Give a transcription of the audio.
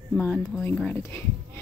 Mind-blowing gratitude.